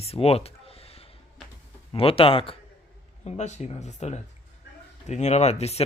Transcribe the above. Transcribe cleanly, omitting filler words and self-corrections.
Вот. Вот так. Ну, бачиш, надо заставлять. Тренировать, дрессировать.